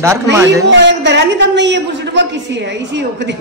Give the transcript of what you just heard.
Dark में आ जाएगी। वो एक दरिया नहीं था, नहीं ये बुशर्ट वो किसी है, इसी हो।